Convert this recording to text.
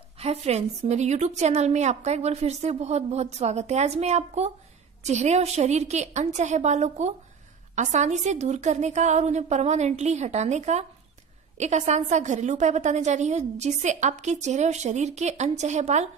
Hi friends, मेरे YouTube channel में आपका एक बार फिर से बहुत बहुत स्वागत है। आज मैं आपको चेहरे और शरीर के अनचाहे बालों को आसानी से दूर करने का और उन्हें परमानेंटली हटाने का एक आसान सा घरेलू उपाय बताने जा रही हूँ, जिससे आपके चेहरे और शरीर के अनचाहे बाल।